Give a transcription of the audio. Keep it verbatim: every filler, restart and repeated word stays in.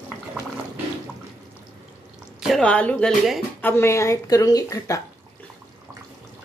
चलो आलू गल गए, अब मैं ऐड करूँगी खट्टा।